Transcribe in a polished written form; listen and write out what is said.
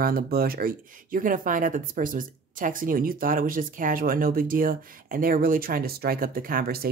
Around the bush, or you're going to find out that this person was texting you and you thought it was just casual and no big deal, and they're really trying to strike up the conversation.